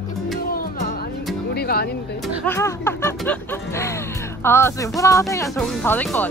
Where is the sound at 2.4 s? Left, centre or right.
Centre.